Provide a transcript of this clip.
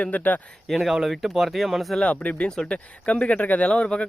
இருந்துட்டா, எனக்கு அவளை விட்டு போகிறதுக்கே மனசு இல்லை அப்படி இப்படின்னு சொல்லிட்டு கம்பி கட்டுற கதையெல்லாம் ஒரு பக்கம்.